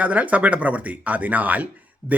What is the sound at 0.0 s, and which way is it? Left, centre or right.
Speech, right.